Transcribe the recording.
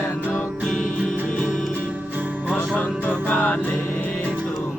কি বসন্তকালে।